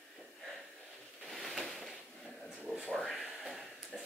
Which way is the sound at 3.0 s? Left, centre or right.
Centre.